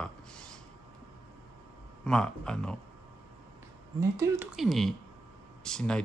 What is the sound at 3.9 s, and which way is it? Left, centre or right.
Speech, centre.